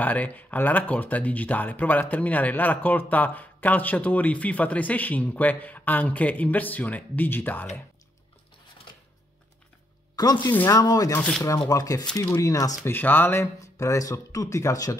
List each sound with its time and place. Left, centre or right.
0.0 s speech: left
10.1 s speech: left
12.8 s speech: left
13.7 s speech: left